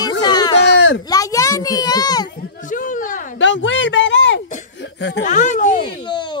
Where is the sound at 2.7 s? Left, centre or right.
Left.